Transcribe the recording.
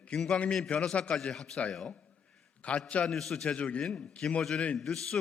김광민 변호사까지 합사하여 가짜뉴스 제조기인 김어준의 뉴스.